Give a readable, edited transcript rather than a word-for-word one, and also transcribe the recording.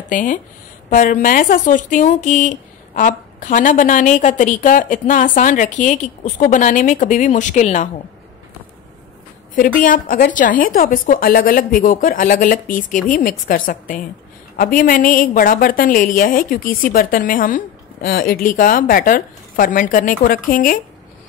हैं, पर मैं ऐसा सोचती हूँ कि आप खाना बनाने का तरीका इतना आसान रखिए कि उसको बनाने में कभी भी मुश्किल ना हो। फिर भी आप अगर चाहें तो आप इसको अलग अलग भिगोकर अलग अलग पीस के भी मिक्स कर सकते हैं। अभी मैंने एक बड़ा बर्तन ले लिया है क्योंकि इसी बर्तन में हम इडली का बैटर फर्मेंट करने को रखेंगे।